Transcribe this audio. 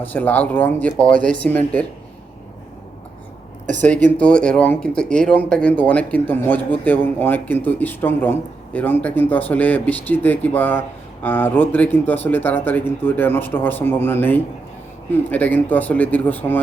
হচ্ছে লাল রং যে পাওয়া যায় সিমেন্টের, সেই কিন্তু এ রং কিন্তু এই রংটা কিন্তু অনেক কিন্তু মজবুত এবং অনেক কিন্তু স্ট্রং রং। এই রংটা কিন্তু আসলে বৃষ্টিতে কিংবা রোদ্রে কিন্তু আসলে তাড়াতাড়ি কিন্তু এটা নষ্ট হওয়ার সম্ভাবনা নেই। এটা কিন্তু আসলে দীর্ঘ সময়।